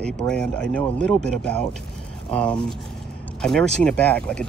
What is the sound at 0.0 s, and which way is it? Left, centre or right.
Speech, centre.